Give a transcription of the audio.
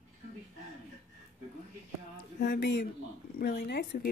That'd be really nice of you.